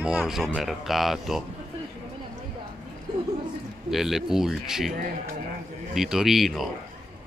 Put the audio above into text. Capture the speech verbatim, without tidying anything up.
Famoso mercato delle pulci di Torino.